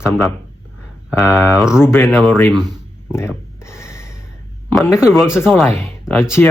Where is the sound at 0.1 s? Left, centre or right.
Centre.